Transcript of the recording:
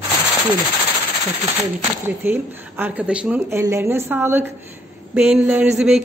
Şöyle bakın, şöyle titreteyim. Arkadaşımın ellerine sağlık. Beğenilerinizi bekliyorum.